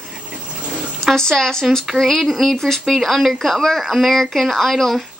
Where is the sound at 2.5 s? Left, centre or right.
Centre.